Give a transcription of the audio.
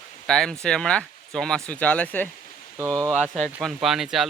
Time છે, હમણાં ચોમાસું ચાલે છે, તો આ સાઈડ પણ પાણી ચાલુ.